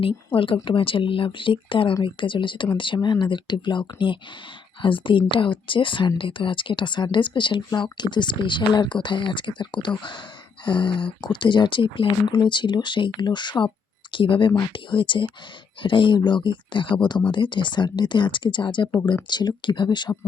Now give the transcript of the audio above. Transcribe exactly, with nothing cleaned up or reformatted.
Welcome to my channel Love Likta. আর আমি দেখতে চলেছি তোমাদের সামনে আনাদের একটি ব্লগ নিয়ে। আজ দিনটা হচ্ছে সানডে, তো আজকে এটা Sunday special blog, কিন্তু স্পেশাল আর কোথায়, আজকে তার কোথাও ঘুরতে যাওয়ার যে প্ল্যানগুলো ছিল সেইগুলো সব কীভাবে মাটি হয়েছে সেটাই এই ব্লগে দেখাবো তোমাদের। যে সানডেতে আজকে যা যা প্রোগ্রাম ছিল কীভাবে সব।